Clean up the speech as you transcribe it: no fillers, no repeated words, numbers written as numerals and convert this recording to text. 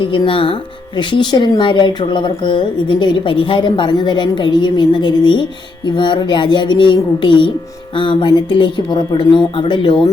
ഋഷീശ്വരന്മാരായിട്ടുള്ളവർക്ക് ഇതിന്റെ ഒരു പരിഹാരം പറഞ്ഞു തരാൻ കഴിയുമെന്ന് കരുതി ഇവർ രാജാവിനെയും കൂട്ടി വനത്തിലേക്ക് പുറപ്പെടുന്നു. അവിടെ.